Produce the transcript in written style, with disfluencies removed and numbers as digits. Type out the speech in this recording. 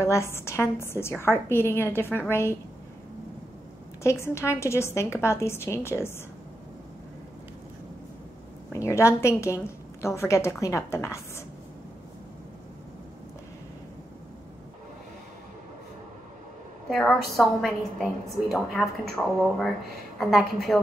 Less tense? Is your heart beating at a different rate? Take some time to just think about these changes. When you're done thinking, don't forget to clean up the mess. There are so many things we don't have control over, and that can feel